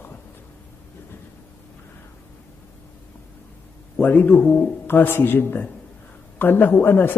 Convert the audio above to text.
والده قاسي جدا، قال له: أنا.